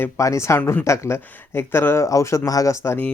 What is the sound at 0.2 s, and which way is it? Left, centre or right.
Speech, left.